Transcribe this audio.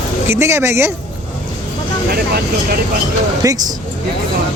कितने का बॅग है? 550, 550. फिक्स.